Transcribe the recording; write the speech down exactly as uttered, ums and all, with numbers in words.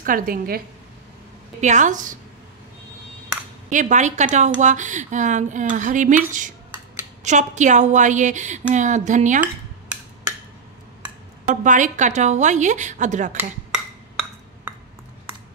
कर देंगे। प्याज, ये बारीक कटा हुआ हरी मिर्च, चॉप किया हुआ ये धनिया और बारीक कटा हुआ ये अदरक है।